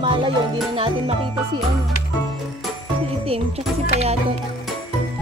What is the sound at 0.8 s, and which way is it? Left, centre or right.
Speech, right.